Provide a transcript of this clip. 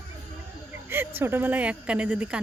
ছোটবেলায় এক কানে যদি কান।